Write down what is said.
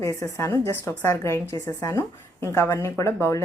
వేసేసాను. జస్ట్ ఒకసారి గ్రైండ్ చేసేసాను. ఇంకా అవన్నీ కూడా బౌల్లో.